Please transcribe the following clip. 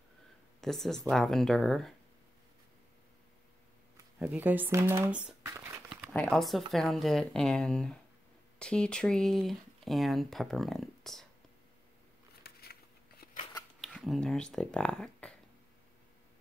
This is lavender. Have you guys seen those? I also found it in tea tree and peppermint. And there's the back.